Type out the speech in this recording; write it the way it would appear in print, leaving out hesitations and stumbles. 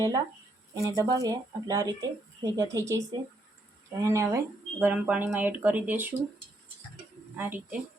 એને દબાવીએ એટલે આ રીતે ભેગા થઈ જશે. તો એને હવે ગરમ પાણીમાં એડ કરી દઈશું આ રીતે.